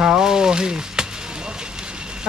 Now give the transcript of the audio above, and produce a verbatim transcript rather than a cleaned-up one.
Hei.